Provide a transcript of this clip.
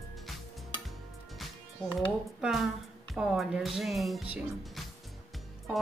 Opa, olha, gente.